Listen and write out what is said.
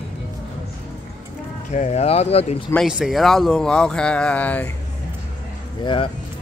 Ok, ở đó có tiệm Macy ở đó luôn, ok. Yeah.